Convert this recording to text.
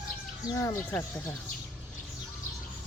งามคักนะคะ